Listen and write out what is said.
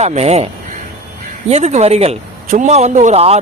எதுக்கு வரிகள்? சும்மா வந்து ஒரு 6